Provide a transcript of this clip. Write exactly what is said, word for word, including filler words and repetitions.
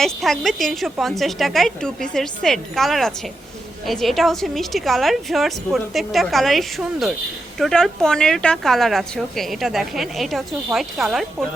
Price থাকবে তিনশো পঞ্চাশ টাকায় টু পিসের সেট। কালার আছে, এই যে এটা হচ্ছে মিষ্টি কালার। ভিউয়ার্স, প্রত্যেকটা কালারই সুন্দর। টোটাল পনেরোটা কালার আছে। ওকে, এটা দেখেন, এটা হচ্ছে হোয়াইট কালার।